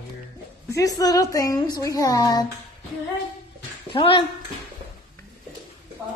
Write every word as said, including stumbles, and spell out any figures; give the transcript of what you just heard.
These little things we had. Come on.